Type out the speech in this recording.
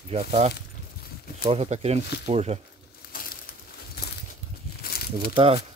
O sol já tá querendo se pôr já. Eu vou tá